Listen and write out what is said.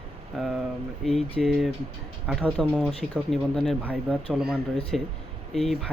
এই যে 18তম শিক্ষক নিবন্ধনের ভাইবা চলমান রয়েছে, এই।